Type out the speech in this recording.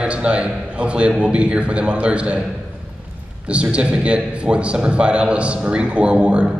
Tonight, hopefully it will be here for them on Thursday. The certificate for the Semper Fidelis Marine Corps Award.